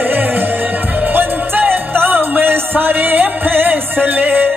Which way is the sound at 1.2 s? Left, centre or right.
Right.